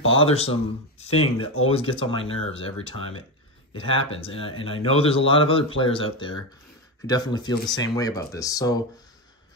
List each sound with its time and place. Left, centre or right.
0.0 s a man's voice: left
3.0 s speech: left
3.7 s a man's voice: centre